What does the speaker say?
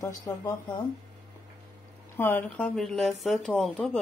Arkadaşlar bakın. Harika bir lezzet oldu.